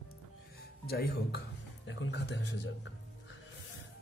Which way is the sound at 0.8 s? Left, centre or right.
Left.